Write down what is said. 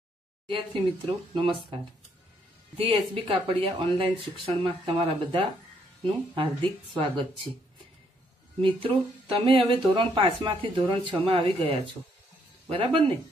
વિદ્યાર્થી મિત્રો, નમસ્કાર. The SB Kapadia online શિક્ષણમાં તમારા બધાનું હાર્દિક સ્વાગત છે. મિત્રો, તમે હવે ધોરણ 5માંથી ધોરણ 6માં આવી ગયા છો, બરાબર ને?